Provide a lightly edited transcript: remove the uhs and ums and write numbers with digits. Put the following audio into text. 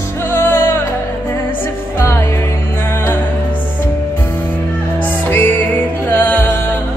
Sure, there's a fire in us, sweet love.